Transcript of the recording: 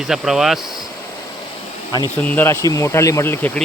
चा प्रवास आणि सुंदर अशी मोठाली मोठाली खेकडी.